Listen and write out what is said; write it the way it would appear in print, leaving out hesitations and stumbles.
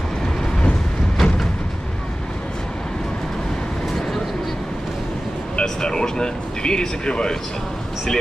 Осторожно, двери закрываются.